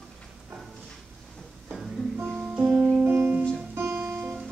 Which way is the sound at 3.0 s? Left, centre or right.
Right.